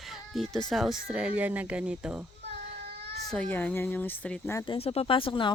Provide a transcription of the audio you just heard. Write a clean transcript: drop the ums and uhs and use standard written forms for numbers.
Dito sa Australia na ganito. So yan yung street natin. So papasok na ako.